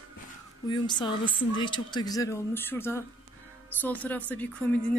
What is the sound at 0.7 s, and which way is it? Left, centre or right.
A woman's voice, centre.